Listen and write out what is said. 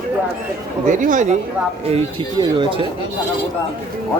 দেরি হয়নি, এই ঠিকই রয়েছে।